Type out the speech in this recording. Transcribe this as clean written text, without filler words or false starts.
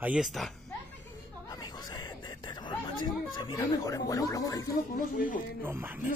Ahí está. Amigos de Terror, se mira mejor en Güero Vlog Facebook. No mames.